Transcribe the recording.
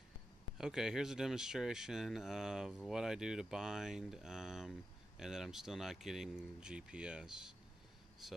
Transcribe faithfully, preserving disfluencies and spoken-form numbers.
Okay, here's a demonstration of what I do to bind, um, and that I'm still not getting G P S. So.